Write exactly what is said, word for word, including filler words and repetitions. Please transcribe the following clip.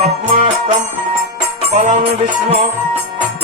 পদ্মাষ্টম বলং বিষ্ণু।